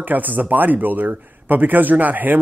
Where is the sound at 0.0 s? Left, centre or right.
Right.